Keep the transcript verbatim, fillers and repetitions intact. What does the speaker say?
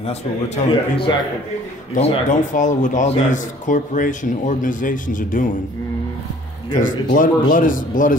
And that's what we're telling Yeah, people. exactly. Exactly. Don't don't follow what all Exactly. these corporations and organizations are doing. Mm, you gotta, it's Because blood blood is blood is.